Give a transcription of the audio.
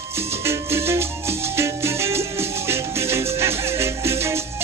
(no speech)